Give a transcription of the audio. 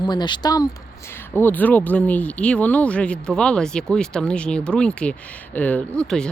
У мене штамп от, зроблений, і воно вже відбивало з якоїсь там нижньої бруньки, ну, тобто.